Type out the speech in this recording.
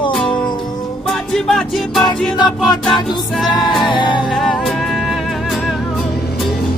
Bate, bate, bate na porta do céu.